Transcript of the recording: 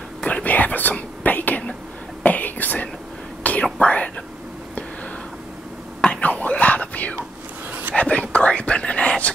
Gonna be having some bacon, eggs, and keto bread. I know a lot of you have been craving and asking.